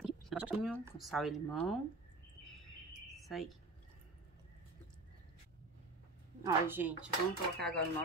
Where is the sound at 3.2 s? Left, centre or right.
Centre.